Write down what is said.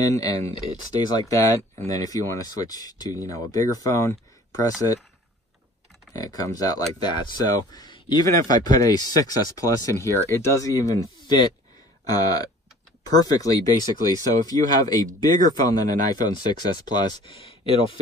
And it stays like that. And then if you want to switch to, you know, a bigger phone, press it, and it comes out like that. So even if I put a 6S Plus in here, it doesn't even fit perfectly, basically. So if you have a bigger phone than an iPhone 6S Plus, it'll fit.